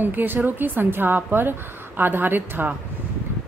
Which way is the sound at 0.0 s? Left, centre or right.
Right.